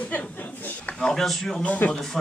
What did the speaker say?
Alors bien sûr, nombre de fins.